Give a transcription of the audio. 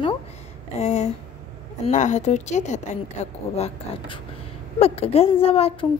ነው። እና እህቶቼ ተጠንቀቁ ባካችሁ። በቃ ገንዘባችሁን።